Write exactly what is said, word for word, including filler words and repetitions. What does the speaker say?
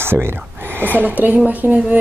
Severo. O sea, las tres imágenes de